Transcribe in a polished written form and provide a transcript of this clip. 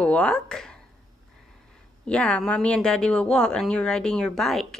Walk? Yeah, mommy and daddy will walk and you're riding your bike.